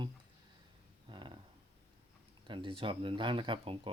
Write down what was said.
ท่านที่ชอบเดินทางนะครับ ผมก็